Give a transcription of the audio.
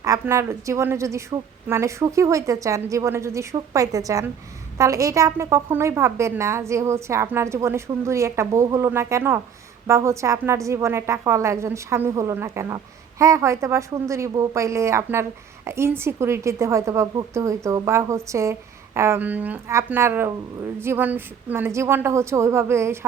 আপনার জীবনে যদি সুখ মানে সুখী হইতে চান, জীবনে যদি সুখ পাইতে চান, তাহলে এইটা আপনি কখনোই ভাববেন না যে হচ্ছে আপনার জীবনে সুন্দরী একটা বউ হলো না কেন, বা হচ্ছে আপনার জীবনে টাকাওয়ালা একজন স্বামী হলো না কেন। হ্যাঁ, হয়তো বা সুন্দরী বউ পাইলে আপনার ইনসিকিউরিটিতে হয়তো বা ভুগতে হইতো, বা হচ্ছে আপনার জীবন মানে জীবনটা হচ্ছে ওইভাবে।